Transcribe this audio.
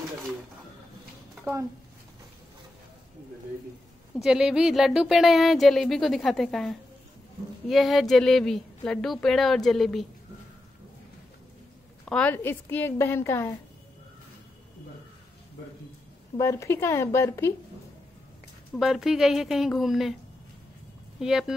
कौन? जलेबी। जलेबी, लड्डू पेड़ा यहाँ है, जलेबी को दिखाते कहाँ है। ये है जलेबी, लड्डू पेड़ा और जलेबी। और इसकी एक बहन कहाँ है? बर्फी। बर्फी कहाँ है? बर्फी, बर्फी गई है कहीं घूमने। ये अपना।